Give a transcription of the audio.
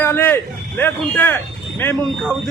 లేకుంటే మేము ఇంకా.